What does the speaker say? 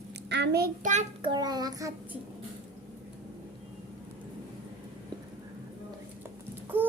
আমি কাঠ কলা খাচ্ছি। খুব।